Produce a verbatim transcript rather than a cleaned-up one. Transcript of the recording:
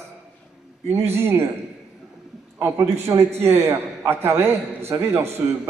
Une usine en production laitière à Carhaix, vous savez, dans ce